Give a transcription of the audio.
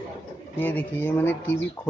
ये देखिए, ये मैंने टीवी खोल।